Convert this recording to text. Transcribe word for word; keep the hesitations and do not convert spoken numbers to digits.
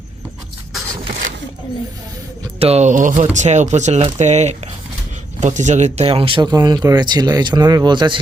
তো ও হচ্ছে উপজেলাতে প্রতিযোগিতায় অংশগ্রহণ করেছিল, এই জন্য আমি বলতেছিলাম।